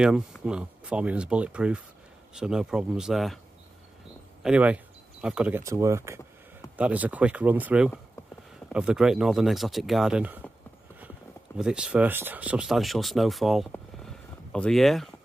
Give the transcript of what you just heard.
Well, Phormium's bulletproof, so no problems there. Anyway, I've got to get to work. That is a quick run through of the Great Northern Exotic Garden with its first substantial snowfall of the year.